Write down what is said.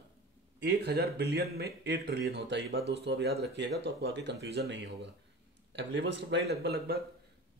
1000 billion में 1 trillion होता है। ये बात दोस्तों आप याद रखिएगा तो आपको आगे कंफ्यूजन नहीं होगा। अवेलेबल सप्लाई लगभग लगभग